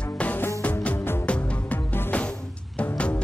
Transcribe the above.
(no speech)